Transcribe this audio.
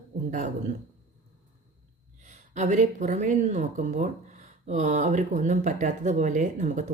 ഉണ്ടാകുന്നു. അവരെ പുറമേ നിന്ന് നോക്കുമ്പോൾ അവർക്കൊന്നും പറ്റാത്തതുപോലെ നമുക്ക്.